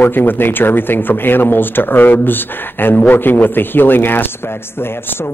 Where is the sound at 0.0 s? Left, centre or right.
Left.